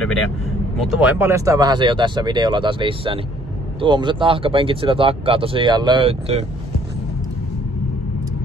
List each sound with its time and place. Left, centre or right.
0.8 s speech: centre